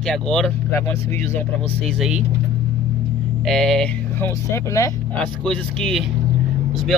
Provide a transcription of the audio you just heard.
Aqui agora, gravando esse videozão pra vocês aí. Como sempre, né? As coisas que os BO.